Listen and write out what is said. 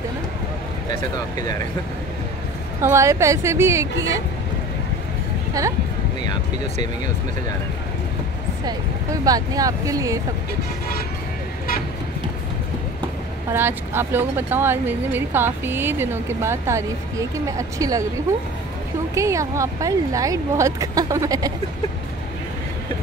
है ना? पैसे तो आपके जा रहे हैं। हमारे पैसे भी एक ही हैं, है ना? नहीं, आपकी जो सेविंग है उसमें से जा रहा है। सही, कोई बात नहीं, आपके लिए सब कुछ। और आज आप लोगों को बताऊं, आज मैंने मेरी काफ़ी दिनों के बाद तारीफ़ की है कि मैं अच्छी लग रही हूँ, क्योंकि यहाँ पर लाइट बहुत कम है।